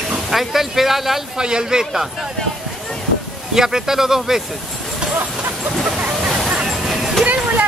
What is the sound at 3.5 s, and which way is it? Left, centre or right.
Speech, centre.